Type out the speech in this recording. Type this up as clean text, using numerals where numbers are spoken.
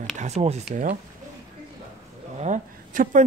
다 써먹을 수 있어요. 자, 첫 번째.